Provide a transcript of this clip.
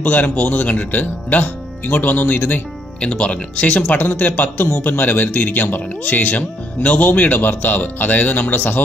ഉപകാരം പോകുന്നത് കണ്ടിട്ട് ഡാ ഇങ്ങോട്ട് വന്നൊന്ന് ഇരുന്നേ എന്ന് പറഞ്ഞു. ശേഷം പട്ടണത്തിലെ 10 മൂപ്പന്മാരെ വരുത്തിയിരിക്കാൻ പറഞ്ഞു. ശേഷം നൊവോമിയുടെ ഭർത്താവ്, അതായത് നമ്മുടെ